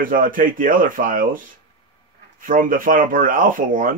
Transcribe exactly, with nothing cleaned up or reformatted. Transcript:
Is uh, take the other files from the Final Burn Alpha one.